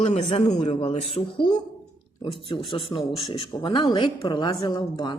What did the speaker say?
Коли ми занурювали суху, ось цю соснову шишку, вона ледь пролазила в банку.